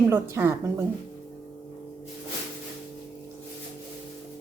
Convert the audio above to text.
รสชาติมันเบิ่ง